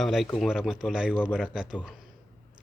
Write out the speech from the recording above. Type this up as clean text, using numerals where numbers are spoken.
Assalamualaikum warahmatullahi wabarakatuh.